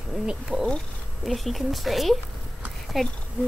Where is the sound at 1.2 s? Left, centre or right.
Centre.